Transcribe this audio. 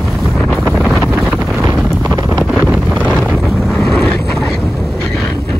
(no speech)